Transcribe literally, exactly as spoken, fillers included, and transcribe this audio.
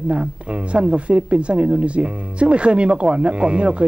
ดนาม อืม สั้นกว่าฟิลิปปินส์สั้นกว่าอินโดนีเซีย อืม ซึ่งไม่เคยมีมาก่อนนะก่อนที่เราเคย